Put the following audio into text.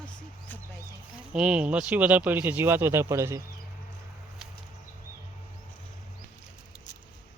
મચ્છી વધારે પડી છે, જીવાત વધારે પડે છે.